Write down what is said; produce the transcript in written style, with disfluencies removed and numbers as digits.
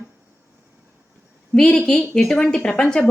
వీరికి ఎటువంటి ప్రపంచ